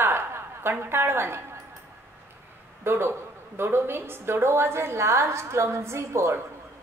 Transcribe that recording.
कंटाळवाणे. Dodo. Dodo means Dodo was a large clumsy bird.